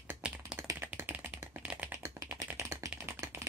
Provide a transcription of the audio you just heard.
(no speech)